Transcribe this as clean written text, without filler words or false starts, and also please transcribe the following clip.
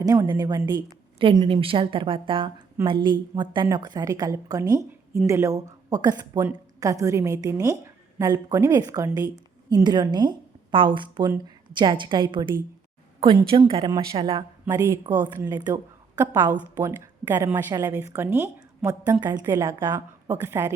ఉండనివ్వండి. 2 నిమిషాల తర్వాత మళ్ళీ మొత్తాన్ని ఒకసారి కలుపుకొని ఇందులో ఒక స్పూన్ కసూరి మేతిని నలుపుకొని వేసుకోండి. ఇందులోనే పావు స్పూన్ జాజికాయ పొడి, కొంచెం గరం మసాలా, మరీ ఎక్కువ అవసరం లేదు, ఒక పావు స్పూన్ గరం మసాలా వేసుకొని మొత్తం కలిసేలాగా ఒకసారి.